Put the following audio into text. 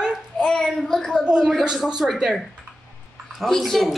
And look, look. Oh my gosh, the cop's right there. He